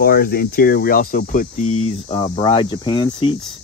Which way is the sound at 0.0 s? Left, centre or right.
Left.